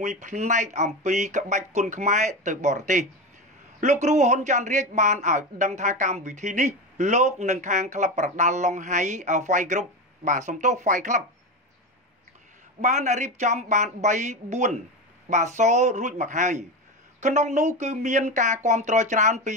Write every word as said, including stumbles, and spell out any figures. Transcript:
មួយផ្នែកអំពីក្បាច់គុនខ្មែរទៅបរទេស។ លោកគ្រូហ៊ុនច័ន្ទរាជបានឲ្យដឹងថា កម្មវិធីនេះលោកនិងខាងក្លឹបប្រដាល់ឡុងហៃ Fight Group បាទ សំទោស Fight Club បានរៀបចំបានបី បួន បាទសូរួចមកហើយ ក្នុងនោះគឺមានការគាំទ្រច្រើនពី